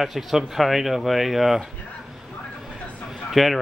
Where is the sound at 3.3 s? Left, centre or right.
Centre.